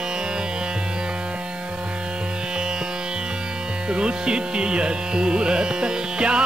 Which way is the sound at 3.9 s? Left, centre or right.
Right.